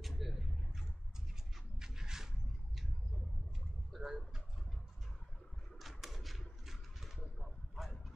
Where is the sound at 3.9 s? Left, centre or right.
Centre.